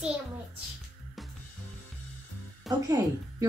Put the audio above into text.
Sandwich. Okay, your